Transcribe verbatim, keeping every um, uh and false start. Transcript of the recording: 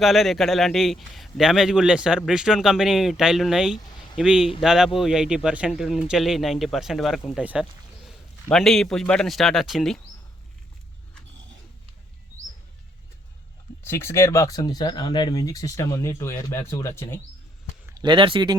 కాలేదు, ఎక్కడ ఎలాంటి డ్యామేజ్ కూడా లేదు సార్. బ్రిడ్జ్స్టోన్ కంపెనీ టైర్లు ఉన్నాయి. ఇవి దాదాపు ఎయిటీ పర్సెంట్ నుంచి వెళ్ళి నైంటీ పర్సెంట్ వరకు ఉంటాయి సార్. బండి push button start వచ్చింది. Six gear box ఉంది sir. Android music system ఉంది. Two air bags కూడా వచ్చినాయి. Leather seating.